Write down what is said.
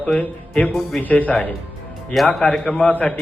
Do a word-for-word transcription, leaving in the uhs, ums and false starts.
हे खूप विशेष आहे. या कार्यक्रमासाठी.